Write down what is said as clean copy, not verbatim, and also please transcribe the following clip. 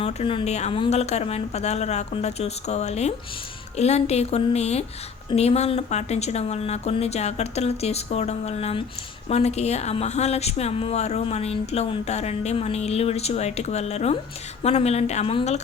నోటి నుండి అమంగళకరమైన పదాలు రాకుండా చూసుకోవాలి. ఇలాంటి కొన్ని నియమాలను పాటించడం వలన, కొన్ని జాగ్రత్తలు తీసుకోవడం వలన మనకి ఆ మహాలక్ష్మి అమ్మవారు మన ఇంట్లో ఉంటారండి. మన ఇల్లు విడిచి బయటకు వెళ్ళరు. మనం ఇలాంటి అమంగళ.